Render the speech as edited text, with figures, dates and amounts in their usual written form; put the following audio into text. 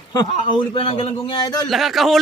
Nakakahuli pa ng galunggong niya, idol. Nakakahuli.